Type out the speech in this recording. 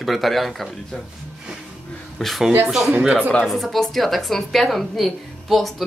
Bretariánka, vidíte? Už funguje na Keď som sa postila, tak som v 5. dni postu.